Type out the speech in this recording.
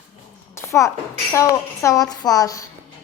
Cała twarz.